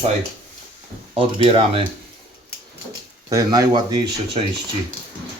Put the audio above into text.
Tutaj odbieramy te najładniejsze części.